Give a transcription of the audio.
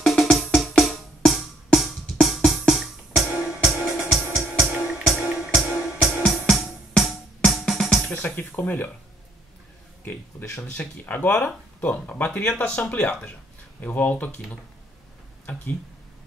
Acho que esse aqui ficou melhor. Ok, vou deixando esse aqui. Agora, toma, a bateria está sampleada já. Eu volto aqui no aqui.